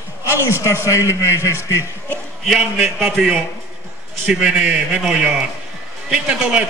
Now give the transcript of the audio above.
Alustassa ilmeisesti Janne Tapio menee menojaan. Sitten tulee.